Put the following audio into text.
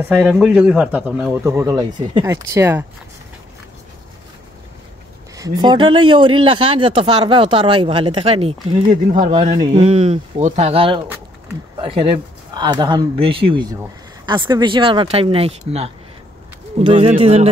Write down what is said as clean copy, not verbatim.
চাইর আঙ্গুল যোগী পারতাম না, অত পটল আইছে। আচ্ছা। পটল ইয়ে ওরির লাখান যত পারবা অত আরো আইবা খালি, দেখরানি? তুমি যেদিন পারবা না নি, ও থাকার একেবারে আধাখান বেশি অই যাব। আজকে বেশি পারবার টাইম নাই। না। দুইজন তিনজন।